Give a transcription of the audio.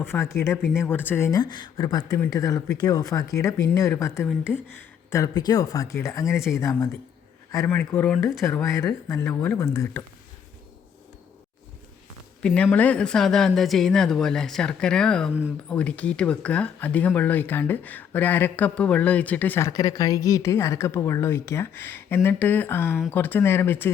ഓഫാക്കിയിടുക. പിന്നെ കുറച്ച് കഴിഞ്ഞാൽ ഒരു 10 മിനിറ്റ് തിളപ്പിക്കുക, ഓഫാക്കിയിടുക. പിന്നെ ഒരു 10 മിനിറ്റ് തിളപ്പിക്കുക, ഓഫാക്കിയിടുക. അങ്ങനെ ചെയ്താൽ മതി. അരമണിക്കൂർ കൊണ്ട് ചെറുപയർ നല്ലപോലെ വെന്ത് കിട്ടും. പിന്നെ നമ്മൾ സാധാ എന്താ ചെയ്യുന്നത് അതുപോലെ ശർക്കര ഉരുക്കിയിട്ട് വെക്കുക. അധികം വെള്ളം ഒഴിക്കാണ്ട് ഒരു അരക്കപ്പ് വെള്ളം ഒഴിച്ചിട്ട് ശർക്കര കഴുകിയിട്ട് അരക്കപ്പ് വെള്ളം ഒഴിക്കുക. എന്നിട്ട് കുറച്ച് നേരം വെച്ച്.